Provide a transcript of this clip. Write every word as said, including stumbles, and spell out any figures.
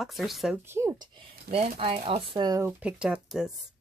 Are so cute. Then I also picked up this.